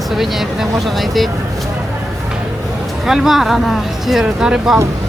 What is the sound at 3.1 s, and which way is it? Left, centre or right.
Speech, centre.